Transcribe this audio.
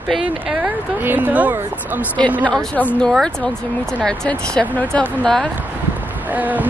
PNR, toch? In Noord, Amsterdam In Amsterdam Noord, want we moeten naar het 27 Hotel vandaag.